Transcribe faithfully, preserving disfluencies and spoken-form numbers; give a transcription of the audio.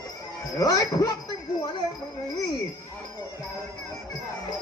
เฮ้ยพวกเต็มหัวเลยมึงนี่